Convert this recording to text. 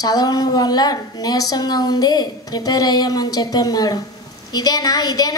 చదవడం వల్ల నీరసంగా ఉంది, ప్రిపేర్ అయ్యామని చెప్పాం మేడం. ఇదేనా?